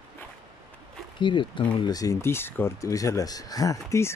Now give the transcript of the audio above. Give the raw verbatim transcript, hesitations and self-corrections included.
Kirjuta mulle siin Discordi või selles.